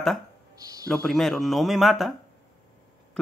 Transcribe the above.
Lo primero, no me mata.